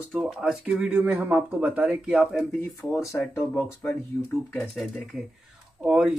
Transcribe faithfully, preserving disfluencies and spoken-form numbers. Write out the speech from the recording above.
दोस्तों आज के वीडियो में हम आपको बता रहे हैं कि आप M P G four set top box पर यूट्यूब कैसे देखें और।